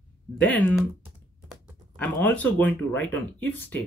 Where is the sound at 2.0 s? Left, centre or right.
Centre.